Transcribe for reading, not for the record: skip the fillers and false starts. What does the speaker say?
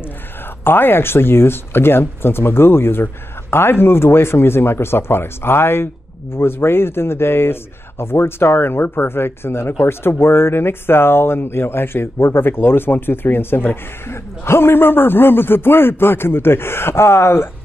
I actually use, again, since I'm a Google user, I've moved away from using Microsoft products. I was raised in the days of WordStar and WordPerfect, and then, of course, to Word and Excel, and, you know, actually WordPerfect, Lotus 123, and Symphony. How many remember the way back in the day?